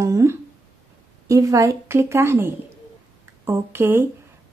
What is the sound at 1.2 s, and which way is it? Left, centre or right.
A woman's voice, right.